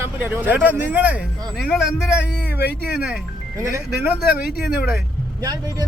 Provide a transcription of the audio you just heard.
ചേട്ടാ, നിങ്ങൾ എന്തിനാ ഈ വെയിറ്റ് ചെയ്യുന്നേ? നിങ്ങളെന്തിനാ വെയിറ്റ് ചെയ്യുന്നേ ഇവിടെ? ഞാൻ വെയിറ്റ്.